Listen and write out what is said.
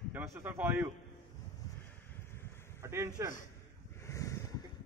Demonstration for you. Attention.